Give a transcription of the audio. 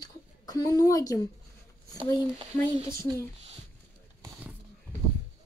К многим своим, моим точнее.